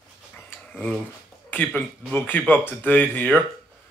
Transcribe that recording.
We'll keep up to date here.